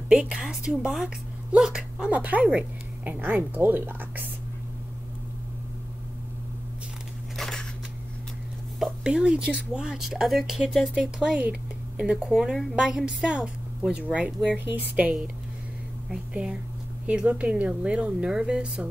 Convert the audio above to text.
Big costume box. Look, I'm a pirate, and I'm Goldilocks. But Billy just watched other kids as they played. In the corner by himself was right where he stayed. Right there. He's looking a little nervous, a